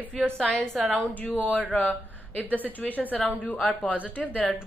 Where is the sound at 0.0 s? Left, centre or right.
Right.